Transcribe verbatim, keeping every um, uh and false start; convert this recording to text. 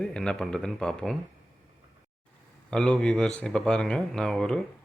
என்ன பண்ணுறதுன்னு பார்ப்போம். ஹலோ வியூவர்ஸ், இப்போ பாருங்கள், நான் ஒரு